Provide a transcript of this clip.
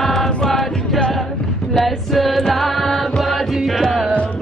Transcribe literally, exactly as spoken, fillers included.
Voix du cœur, laisse la voix du cœur.